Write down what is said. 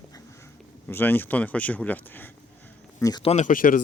Вже ніхто не хоче гуляти. Ніхто не хоче.